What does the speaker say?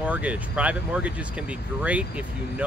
Mortgage. Private mortgages can be great if you know.